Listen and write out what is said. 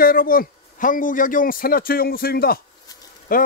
여러분, 한국약용 산야초 연구소입니다.